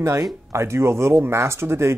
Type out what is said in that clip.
Night, I do a little master the day.